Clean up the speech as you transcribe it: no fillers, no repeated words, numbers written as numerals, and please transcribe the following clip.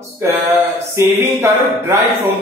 Saving curve derive from.